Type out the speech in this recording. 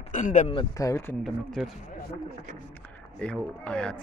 እንደምታዩት ይኸው አያት።